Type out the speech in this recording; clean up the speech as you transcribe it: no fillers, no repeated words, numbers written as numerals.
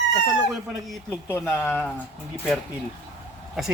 Kasalukuyan pa nag-iitlog to na hindi fertile. Kasi